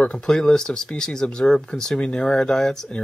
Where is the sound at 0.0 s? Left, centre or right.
Centre.